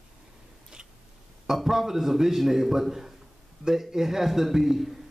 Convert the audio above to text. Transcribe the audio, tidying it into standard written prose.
A prophet is a visionary, but it has to be.